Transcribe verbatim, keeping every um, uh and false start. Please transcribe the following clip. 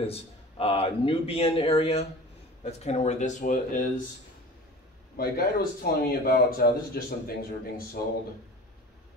Is uh, Nubian area. That's kind of where this is. My guide was telling me about, uh, this is just some things that are being sold.